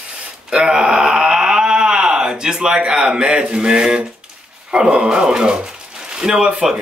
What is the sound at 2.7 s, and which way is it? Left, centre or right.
A man's voice, centre.